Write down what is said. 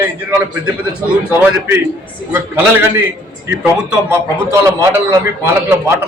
Engineer కావాలి, పెద్ద పెద్ద చదువులు చదవాలని చెప్పి ఒక కలలు కానీ ఈ ప్రభుత్వం, మా ప్రభుత్వాల మాటలు నమ్మి, పాలకుల మాటలు.